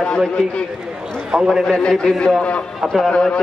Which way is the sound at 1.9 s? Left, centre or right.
Left.